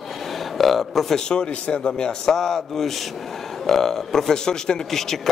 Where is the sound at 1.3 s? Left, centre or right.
Left.